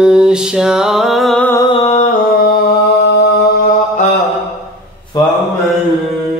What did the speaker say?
شاء فمن.